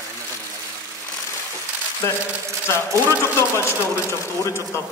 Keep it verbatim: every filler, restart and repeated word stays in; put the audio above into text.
네, 자, 오른쪽도 한번 봐주시죠. 오른쪽도, 오른쪽도.